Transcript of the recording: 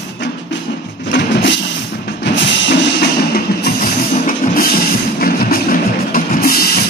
(no speech)